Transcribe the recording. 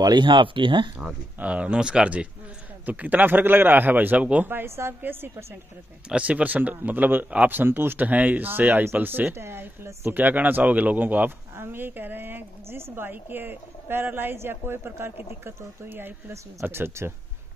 वाली हैं आपकी हैं। हाँ जी। नमस्कार जी। तो कितना फर्क लग रहा है भाई साहब को? भाई साहब के 80% फर्क है। 80%, मतलब आप संतुष्ट हैं इससे, आई प्लस से? तो क्या कहना चाहोगे लोगों को आप? हम यही कह रहे हैं जिस भाई के पैरालाइज या कोई प्रकार की दिक्कत हो तो ये आई प्लस यूज। अच्छा।